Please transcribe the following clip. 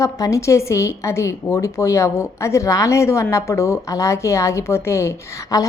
పని చేసి అది ఓడిపోయావు, అది రాలేదు అన్నప్పుడు అలాగే ఆగిపోతే అలా.